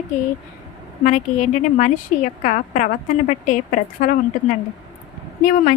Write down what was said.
మనకి ఏంటంటే మనిషి యొక్క ప్రవర్తన బట్టే ప్రతిఫలం ఉంటుందండి. నీవు.